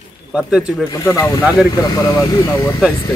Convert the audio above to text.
ಪತ್ತೆ ಹಚ್ಚಬೇಕು ಅಂತ ನಾವು ನಾಗರಿಕರ ಪರವಾಗಿ ನಾವು ಒತ್ತಾಯಿಸ್ತೇವೆ.